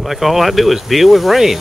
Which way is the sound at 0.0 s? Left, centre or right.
Centre.